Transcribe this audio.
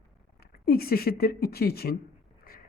X eşittir 2 için.